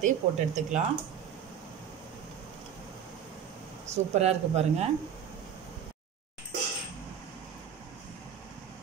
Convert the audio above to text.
போட்டு எடுத்துக்கலாம். சூப்பராக இருக்குது பாருங்கள்.